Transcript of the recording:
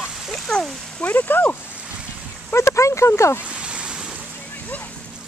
Where'd it go? Where'd the pine cone go?